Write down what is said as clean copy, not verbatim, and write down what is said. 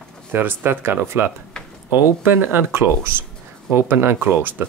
There is that kind of flap. Open and close. Open and close.